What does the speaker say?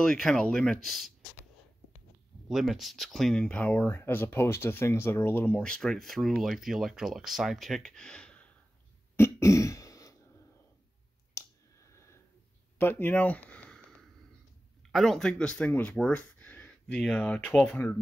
Really kind of limits its cleaning power as opposed to things that are a little more straight through, like the Electrolux Sidekick. But, you know, I don't think this thing was worth the